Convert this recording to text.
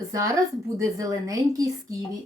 Зараз буде зелененький з ківі.